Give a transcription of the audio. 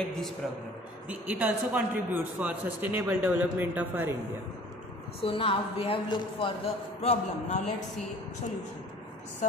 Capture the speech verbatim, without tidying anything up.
This problem. The, it also contributes for sustainable development of our India. So now we have looked for the problem. Now let's see solution. Some